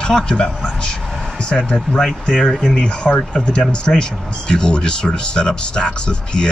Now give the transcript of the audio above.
Talked about much. He said that right there in the heart of the demonstrations, people would just sort of set up stacks of PA.